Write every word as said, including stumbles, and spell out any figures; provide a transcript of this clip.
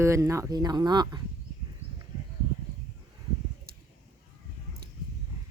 นเนาะพี่น้องเนาะ